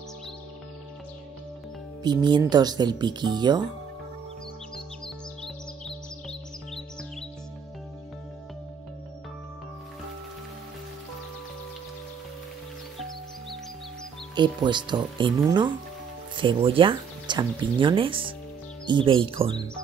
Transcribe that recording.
Pimientos del piquillo. He puesto en uno cebolla, champiñones y bacon.